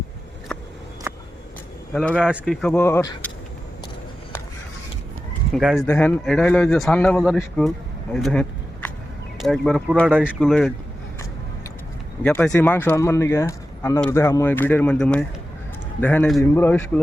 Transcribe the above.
Hello guys, কি খবর guys? দেখেন, এটা হলো ওই যে সান্ডা বাজার স্কুল। এই দেখেন, একবার পুরাটা স্কুলে গেতাইছি মাংস আনবার নিগে। আন্নার দেখা মই ভিডিওর মাধ্যমে। দেখেন, এই যে ইমবুরা স্কুল।